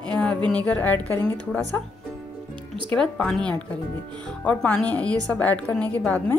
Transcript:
Vinegar add करेंगे थोड़ा सा, उसके बाद पानी ऐड करेंगे। और पानी ये सब ऐड करने के बाद में।